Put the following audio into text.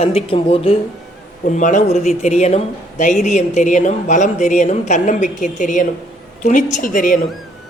சந்திக்கும் போது உன் மன உறுதி தெரியணும், தைரியம் தெரியணும், பலம் தெரியணும், தன்னம்பிக்கை தெரியணும், துணிச்சல் தெரியணும்.